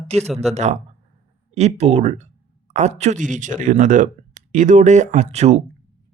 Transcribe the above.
സത്യസന്ധത ഇപ്പോൾ അച്ചു തിരിച്ചറിയുന്നത്. ഇതോടെ അച്ചു.